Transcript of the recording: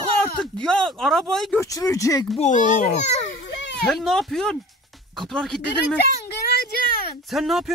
Artık ya, arabayı götürecek bu. Sen ne yapıyorsun? Kapıları kilitledin mi? Kıracaksın. Sen ne yapıyorsun?